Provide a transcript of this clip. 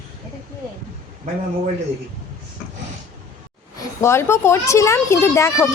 এটা কে? ভাই, আমার মোবাইলটা দেখি। গল্প করছিলাম, কিন্তু দেখো।